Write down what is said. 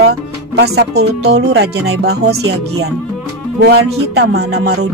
Pa-13 Raja Naibaho Siagian. Boan hita ma na